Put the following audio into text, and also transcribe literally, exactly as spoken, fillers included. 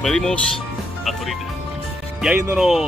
Pedimos hasta ahorita. Ya yéndonos.